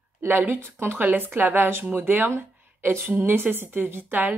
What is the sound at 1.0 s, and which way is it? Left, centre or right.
Speech, right.